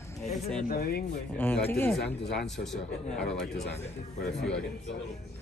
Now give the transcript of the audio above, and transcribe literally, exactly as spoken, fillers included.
Eh, design ba? You like the Sige. Design? Design so so. I don't like design, but if you like it.